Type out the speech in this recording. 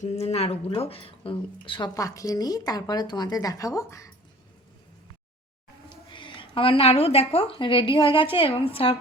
নাড়ুগুলো সব পাকিয়ে নিই, তারপরে তোমাদের দেখাবো। আমার নাড়ু দেখো রেডি হয়ে গেছে এবং সার্ভ।